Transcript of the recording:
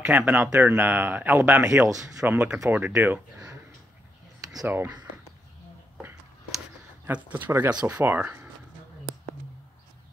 Camping out there in Alabama Hills, so I'm looking forward to do. So that's what I got so far.